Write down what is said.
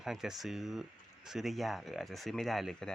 ข้างจะซื้อได้ยากอาจจะซื้อไม่ได้เลยก็ได้